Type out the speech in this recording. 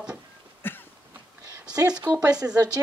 Vse skupaj se začenja.